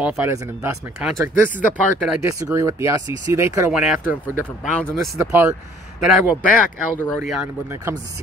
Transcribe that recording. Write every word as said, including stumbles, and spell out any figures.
Qualified as an investment contract. This is the part that I disagree with the S E C. They could have went after him for different bounds, and this is the part that I will back Alderoty on when it comes to